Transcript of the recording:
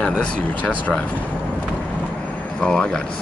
And this is your test drive. That's all I got to say.